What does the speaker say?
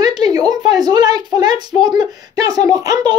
Tödlichen Unfall so leicht verletzt worden, dass er noch an der